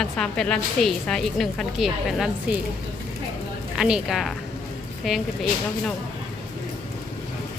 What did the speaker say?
3 8 ล้าน 4 ซะอีก 1,000 กีบ 8 ล้าน 4 อันนี้ก็แพงขึ้นไปอีกเนาะพี่น้อง.